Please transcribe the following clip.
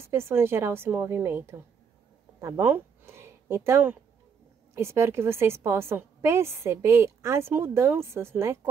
As pessoas em geral se movimentam, tá bom? Então, espero que vocês possam perceber as mudanças, né?